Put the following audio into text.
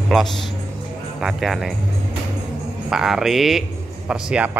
Los latihane. Pak Ari persiapan.